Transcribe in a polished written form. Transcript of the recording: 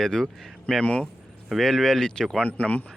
లేదు. మేము వేలు వేలు ఇచ్చి కొంటున్నాం.